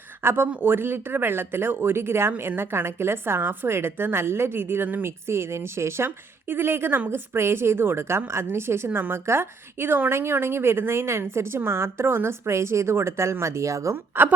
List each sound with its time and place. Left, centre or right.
0.2 s a woman's voice: right
5.0 s a woman's voice: right
6.5 s a woman's voice: right
13.9 s a woman's voice: right